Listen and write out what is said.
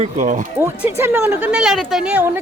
그러니까. 7,000명으로 끝내려고 그랬더니 오늘.